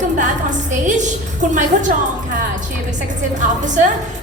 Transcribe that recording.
Welcome back on stage คุณไมเคิลจองค่ะ Chief Executive Officer.